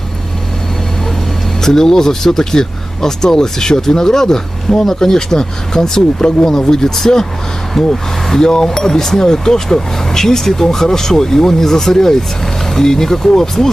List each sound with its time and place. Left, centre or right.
1.6 s speech: centre